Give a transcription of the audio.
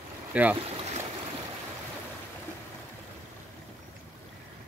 Yeah.